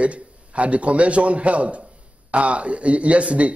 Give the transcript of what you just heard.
Had the convention held yesterday.